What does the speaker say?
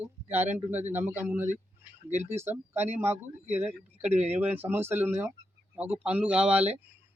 Guarantee ఉన్నది, నమ్మకం ఉన్నది, గెలిపిస్తాం. కానీ మాకు ఇక్కడ ఏవైనా సమస్యలు ఉన్నాయో మాకు పనులు కావాలి.